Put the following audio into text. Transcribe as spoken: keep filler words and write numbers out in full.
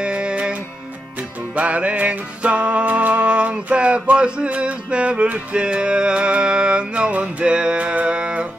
People writing songs that voices never share, no one there.